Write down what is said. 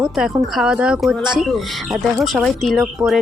তো এখন খাওয়া দাওয়া করছি। আর দেখো সবাই তিলক পরে।